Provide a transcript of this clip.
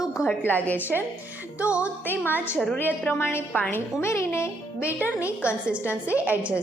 ઘટ લાગે છે, તો તેમાં જરૂરિયાત પ્રમાણે પાણી ઉમેરીને બેટરની કન્સિસ્ટન્સી એડજસ્ટ.